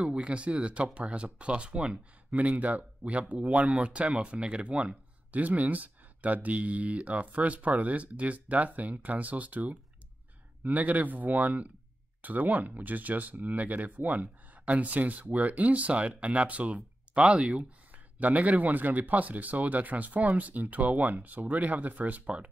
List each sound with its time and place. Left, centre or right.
0.1 s speech: right